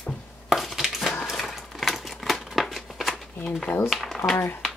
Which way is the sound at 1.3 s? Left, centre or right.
Centre.